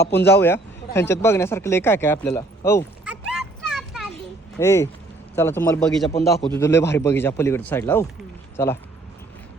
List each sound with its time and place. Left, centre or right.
0.0 s a man's voice: centre
3.0 s children playing: centre
4.5 s a man's voice: centre